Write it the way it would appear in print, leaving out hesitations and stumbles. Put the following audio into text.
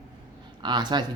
ใช่